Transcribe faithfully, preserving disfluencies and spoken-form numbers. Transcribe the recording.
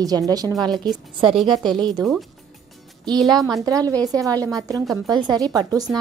ఈ జనరేషన్ వాళ్ళకి సరిగా తెలీదు. ఇలా మంత్రాలు వేసే వాళ్ళు మాత్రం కంపల్సరీ పట్టు స్నానం.